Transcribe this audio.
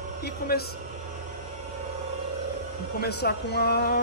E começar com a